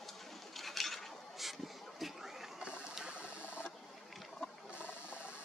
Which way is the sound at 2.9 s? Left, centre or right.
Centre.